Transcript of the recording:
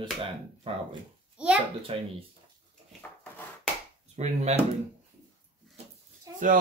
Understand, probably. Yep. Except the Chinese. It's written in Mandarin. So.